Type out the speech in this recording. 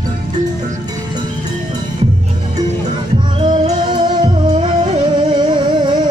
(no speech)